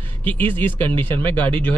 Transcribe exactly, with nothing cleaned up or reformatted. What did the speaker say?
कि इस इस कंडीशन में गाड़ी जो है।